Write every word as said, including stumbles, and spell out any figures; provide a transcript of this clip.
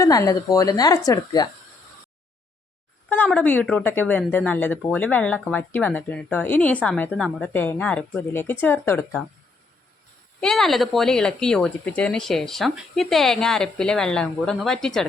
നല്ലതുപോലെ ഒന്ന് അരച്ചെടുക്കുക. അപ്പോൾ നമ്മുടെ ബീട്രൂട്ടൊക്കെ വെന്ത് നല്ലതുപോലെ വെള്ളമൊക്കെ വറ്റി വന്നിട്ടുണ്ട് കേട്ടോ. ഇനി ഈ സമയത്ത് നമ്മുടെ തേങ്ങ അരപ്പ് ഇതിലേക്ക് ചേർത്ത് കൊടുക്കാം. ഇനി നല്ലതുപോലെ ഇളക്കി യോജിപ്പിച്ചതിന് ശേഷം ഈ തേങ്ങ അരപ്പിലെ വെള്ളം കൂടെ ഒന്ന് വറ്റിച്ചെടുക്കാം.